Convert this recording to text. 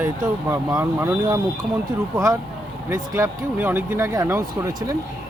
এই তো মাননীয় মুখ্যমন্ত্রীর উপহার প্রেস ক্লাবকে উনি অনেকদিন আগে অ্যানাউন্স করেছিলেন।